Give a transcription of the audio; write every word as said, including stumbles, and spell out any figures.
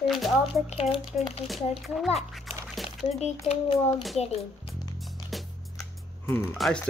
Here's all the characters you can collect. Who do you think we're getting? Hmm, I still.